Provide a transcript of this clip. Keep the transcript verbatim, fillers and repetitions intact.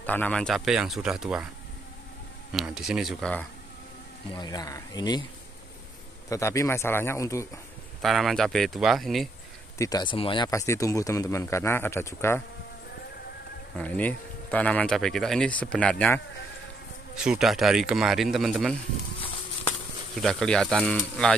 Tanaman cabai yang sudah tua. Nah, di sini juga mulai. Nah, ini tetapi masalahnya untuk tanaman cabai tua ini tidak semuanya pasti tumbuh teman-teman, karena ada juga, nah, ini tanaman cabai kita ini sebenarnya sudah dari kemarin teman-teman sudah kelihatan layu.